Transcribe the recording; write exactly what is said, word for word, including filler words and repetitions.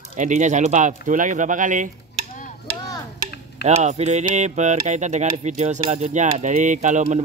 Endingnya jangan lupa diulangi berapa kali? Ya, video ini berkaitan dengan video selanjutnya. Jadi kalau